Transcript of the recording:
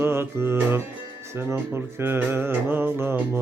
Sen okurken ağlamadım.